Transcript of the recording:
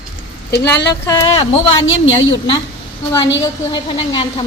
ถึงร้านแล้วค่ะ เมื่อวานเนี้ยเหมียวหยุดนะ เมื่อวานนี้ก็คือให้พนักงานทำ